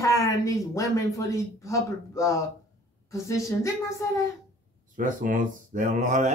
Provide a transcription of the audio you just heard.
Hiring these women for these public positions. Didn't I say that? Especially ones they don't know how to